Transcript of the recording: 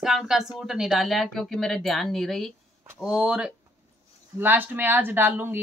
Discount का suit नहीं डाला क्योंकि मेरे ध्यान नहीं रही, और लास्ट में आज डालूंगी।